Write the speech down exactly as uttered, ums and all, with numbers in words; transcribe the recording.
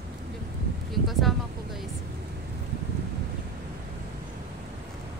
Yung, yung kasama ko guys.